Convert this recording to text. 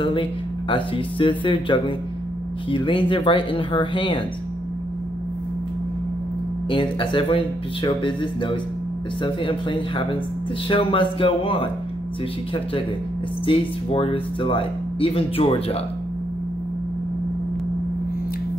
Suddenly, as she stood there juggling, he landed right in her hands. And as everyone in show business knows, if something unplanned happens, the show must go on. So she kept juggling, and stage roared with delight, even Georgia.